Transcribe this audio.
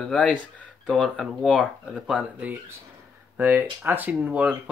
Rise, Dawn and War of the Planet of the Apes. Now, I seen War of the